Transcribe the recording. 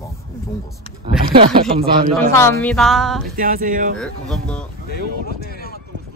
좋은 것 같습니다. 감사합니다. 감사합니다. 화이팅 하세요. 네, 감사합니다.